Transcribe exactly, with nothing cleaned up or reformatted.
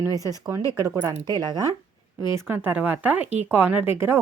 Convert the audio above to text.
వేసేసుకోండి. ఇక్కడ కూడా అంతే. ఇలాగా వేసుకున్న తర్వాత ఈ కార్నర్ దగ్గర.